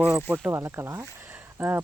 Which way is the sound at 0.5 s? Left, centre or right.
Right.